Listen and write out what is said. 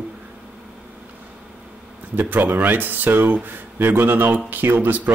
the problem, right? So we're gonna now kill this